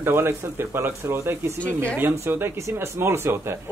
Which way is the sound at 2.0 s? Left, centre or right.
Right.